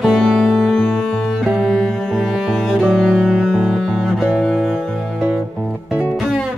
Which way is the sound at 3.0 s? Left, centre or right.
Centre.